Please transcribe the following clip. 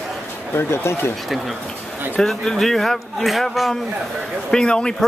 Very good, thank you. Thank you. Do you have being the only person?